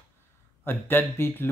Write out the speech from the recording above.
A deadbeat.